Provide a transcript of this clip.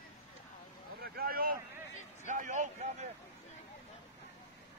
Dobra, grają! Grają, gramy!